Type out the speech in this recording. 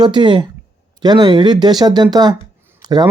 ಜ್ಯೋತಿ ಏನು ಇಡೀ ದೇಶಾದ್ಯಂತ. ರಾಮ.